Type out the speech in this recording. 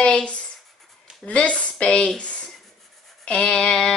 This space, and